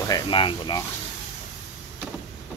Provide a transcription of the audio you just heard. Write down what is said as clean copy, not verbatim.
Hệ mang của nó.